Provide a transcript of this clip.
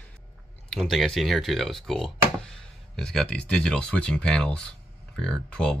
One thing I seen here too that was cool, it's got these digital switching panels for your 12